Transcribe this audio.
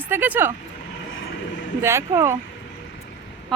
দেখেছো? দেখো।